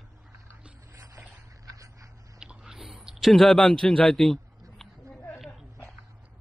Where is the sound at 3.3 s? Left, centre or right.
Centre.